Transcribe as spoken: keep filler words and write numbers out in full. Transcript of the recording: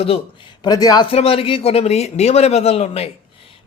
ప్రతి ఆశ్రమానికి కొన్ని నియమ నిబంధనలు ఉన్నాయి.